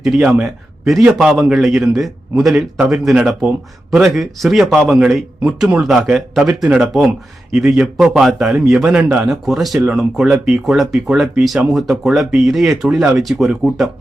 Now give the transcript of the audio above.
தெரியாம பெரிய பாவங்கள்ல இருந்து முதலில் தவிர்த்து நடப்போம். பிறகு சிறிய பாவங்களை முற்றுமுழுதாக தவிர்த்து நடப்போம். இது எப்ப பார்த்தாலும் எவனண்டான குறை செல்லணும், குழப்பி குழப்பி குழப்பி சமூகத்தை குழப்பி இதையே தொழிலா வச்சுக்கு ஒரு கூட்டம்.